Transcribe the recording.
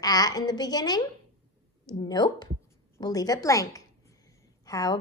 A in the beginning? Nope. We'll leave it blank. How